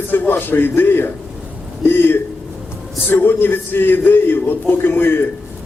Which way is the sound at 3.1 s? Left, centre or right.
Left.